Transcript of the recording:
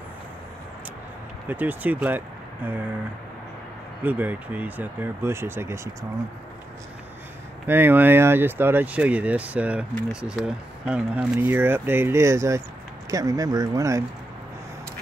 But there's two black blueberry trees up there, bushes I guess you call them. Anyway, I just thought I'd show you this. This is a, I don't know how many year update it is. I can't remember when I